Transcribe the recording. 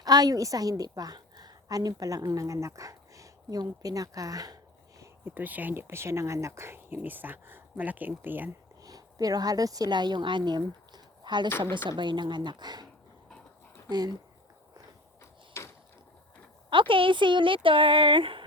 Ah, yung isa hindi pa. Anim pa lang ang nanganak. Yung pinaka, ito siya, hindi pa siya nanganak. Yung isa, malaki ang tiyan. Pero halos sila yung anim, halos sabay-sabay nanganak. Ayan. Okay, see you later.